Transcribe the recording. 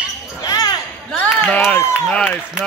Nice, nice, nice.